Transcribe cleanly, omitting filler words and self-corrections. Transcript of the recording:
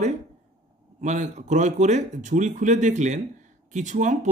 মানে ক্রয় করে ঝুড়ি খুলে দেখলেন কিছু আম।